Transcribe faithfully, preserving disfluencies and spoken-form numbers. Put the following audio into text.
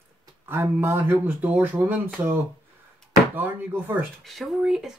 I'm a man who opens doors for women, so darn, you go first. Chivalry is